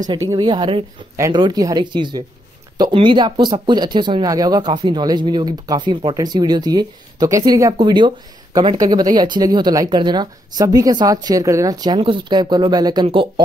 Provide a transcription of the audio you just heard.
Setting है भैया हर Android की हर एक चीज़ में। तो उम्मीद है आपको सब कुछ अच्छे समझ में आ गया होगा, काफी नॉलेज मिली होगी, काफी इंपॉर्टेंट सी वीडियो थी ये। तो कैसी लगी आपको वीडियो कमेंट करके बताइए, अच्छी लगी हो तो लाइक कर देना, सभी के साथ शेयर कर देना, चैनल को सब्सक्राइब कर लो, बेल आइकन को।